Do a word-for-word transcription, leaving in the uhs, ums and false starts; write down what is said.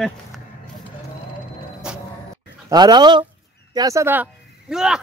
आ रहा हो, कैसा था?